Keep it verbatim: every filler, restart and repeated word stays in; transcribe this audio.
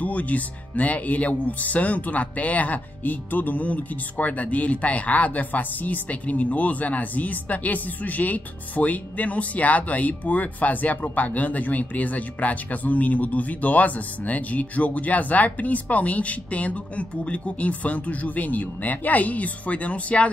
Virtudes, né? Ele é o santo na terra e todo mundo que discorda dele tá errado, é fascista, é criminoso, é nazista. Esse sujeito foi denunciado aí por fazer a propaganda de uma empresa de práticas no mínimo duvidosas, né? De jogo de azar, principalmente tendo um público infanto-juvenil, né? E aí isso foi denunciado.